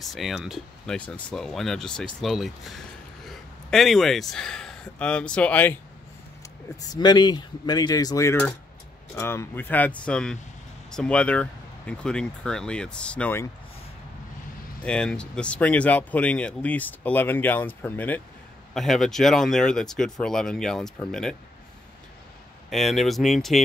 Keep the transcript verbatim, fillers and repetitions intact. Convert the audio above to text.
And nice and slow. Why not just say slowly? Anyways, um, so I, it's many, many days later. Um, we've had some, some weather, including currently it's snowing. And the spring is outputting at least eleven gallons per minute. I have a jet on there that's good for eleven gallons per minute. And it was maintaining.